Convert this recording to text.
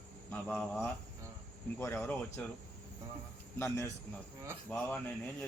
మా బావ ఇంకోరు ఎవరో వచ్చారు, నన్ను వేసుకున్నారు. బావా నేనేం.